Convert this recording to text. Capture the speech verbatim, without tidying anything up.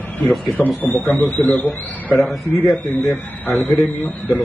Y los que estamos convocando desde luego para recibir y atender al gremio de los